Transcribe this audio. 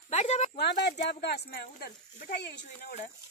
बैठ जा, वहां बैठ जा, घास में उधर बैठाइए ईशु इन्हें उधर।